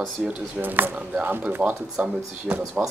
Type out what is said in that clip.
Passiert ist, während man an der Ampel wartet, sammelt sich hier das Wasser.